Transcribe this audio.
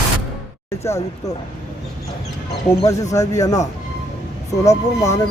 आयुक्त ओंबासे साहेब यांना सोलापूर महानगर.